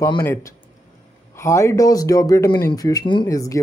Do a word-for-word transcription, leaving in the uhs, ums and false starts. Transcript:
per minute. High dose dobutamine infusion is given.